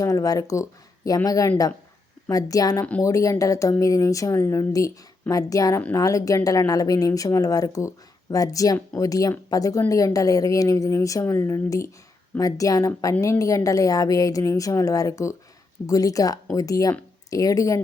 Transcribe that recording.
వరకు. యమగండం మధ్యాహ్నం 3 గంటల 9 నిమిషముల నుండి మధ్యాహ్నం 4 గంటల 40 నిమిషముల వరకు. వర్జ్యం ఉదయం 11 గంటల 28 నిమిషముల నుండి మధ్యాహ్నం 12 గంటల 55 నిమిషముల వరకు. గుళిక ఉదయం 7 గంటల.